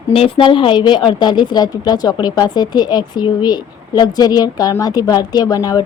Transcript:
National highway 48 Rajpipla ચોકડી પાસેથી XUV luxurious કારમાંથી ભારતીય બનાવટ.